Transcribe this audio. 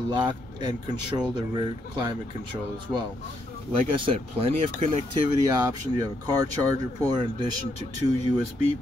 Lock and control the rear climate control as well. Like I said, plenty of connectivity options. You have a car charger port in addition to two USB